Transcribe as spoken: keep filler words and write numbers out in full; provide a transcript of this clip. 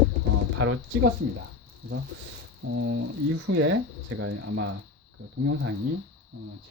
어, 바로 찍었습니다. 그래서 어, 이후에 제가 아마 그 동영상이 어,